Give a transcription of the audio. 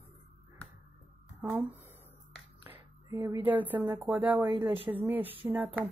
O. Ja widelcem nakładała, ile się zmieści na tą.